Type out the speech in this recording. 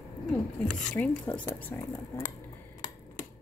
Oh, extreme close-up, sorry about that.